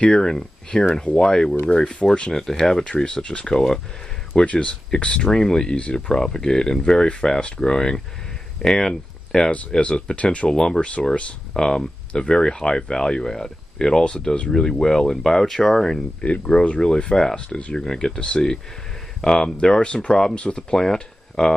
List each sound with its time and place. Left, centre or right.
0.0 s speech: centre
2.3 s speech: centre
16.3 s speech: left